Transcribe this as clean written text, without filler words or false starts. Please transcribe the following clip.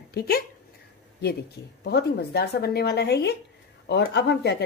ठीक है। ये देखिए बहुत ही मजेदार सा बनने वाला है ये। और अब हम क्या करें।